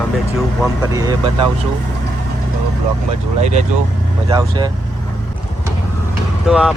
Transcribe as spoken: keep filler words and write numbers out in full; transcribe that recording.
અમે જેવું કામ કરીએ એ બતાવશું, તો બ્લોગમાં જોડાઈ રહેજો, મજા આવશે. તો આ.